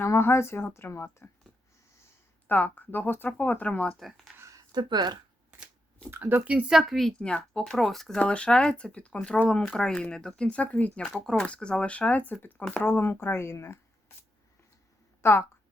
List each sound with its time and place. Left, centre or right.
0.0 s speech: left
2.5 s speech: left
4.4 s a sound: right
4.7 s speech: right
6.1 s speech: right
6.7 s speech: centre
7.2 s speech: centre
8.2 s speech: centre; by 13.7 s left
15.2 s speech: left